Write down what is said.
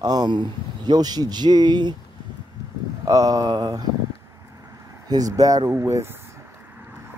Yoshi G, his battle with